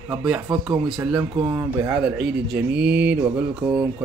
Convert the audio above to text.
ربي يحفظكم ويسلمكم بهذا العيد الجميل، وأقول لكم.